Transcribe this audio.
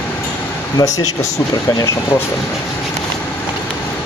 Насечка супер, конечно, просто.